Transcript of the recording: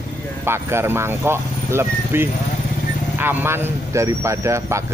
Pagar mangkok lebih aman daripada pagar.